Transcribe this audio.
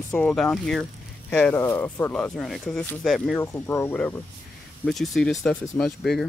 Soil down here had fertilizer in it because this was that Miracle-Gro or whatever. But you see this stuff is much bigger.